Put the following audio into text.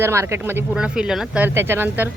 जर मार्केटमध्ये पूर्ण फिरलं ना, तर त्याच्यानंतर.